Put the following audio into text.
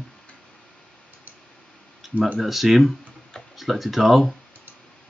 Mark that seam, select it all.